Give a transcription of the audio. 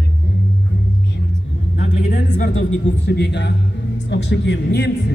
Nagle jeden z wartowników przybiega z okrzykiem: Niemcy!